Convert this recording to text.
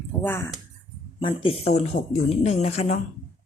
เพราะว่า มันติดโซน6อยู่นิดนึงนะคะเนาะ